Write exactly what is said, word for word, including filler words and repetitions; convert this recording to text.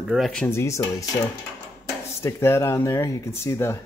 Directions easily. So stick that on there. You can see the